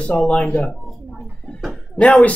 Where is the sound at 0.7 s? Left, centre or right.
Centre.